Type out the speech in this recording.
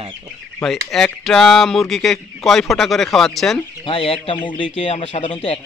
ভাই, একটা মুরগিকে কয় ফোঁটা করে খাওয়াচ্ছেন? ভাই, একটা মুরগিকে আমরা সাধারণত এক